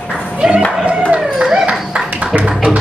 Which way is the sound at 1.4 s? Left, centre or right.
Right.